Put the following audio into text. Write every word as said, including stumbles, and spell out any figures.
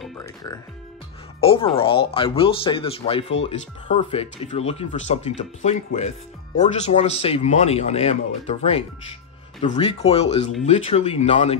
Breaker. Overall, I will say this rifle is perfect if you're looking for something to plink with or just want to save money on ammo at the range. The recoil is literally non